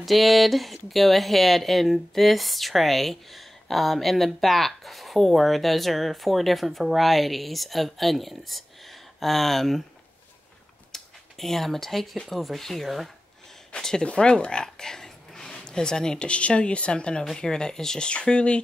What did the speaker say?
Did go ahead in this tray, in the back four, those are four different varieties of onions. And I'm going to take you over here to the grow rack because I need to show you something over here that is just truly,